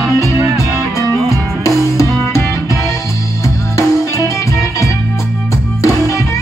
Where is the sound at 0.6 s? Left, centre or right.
Right.